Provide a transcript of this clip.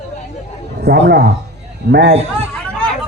सामना मॅच.